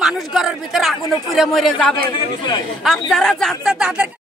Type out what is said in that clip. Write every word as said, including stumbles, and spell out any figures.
মানুষ ঘরের ভিতরে আগুনে পুড়ে মরে যাবে, আর যারা যাচ্ছে তাদের।